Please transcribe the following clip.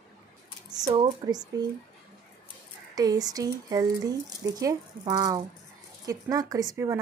So crispy, tasty, healthy. देखिए वाह कितना क्रिस्पी बना।